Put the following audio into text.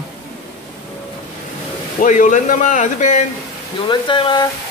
喂，有人的吗？这边有人在吗？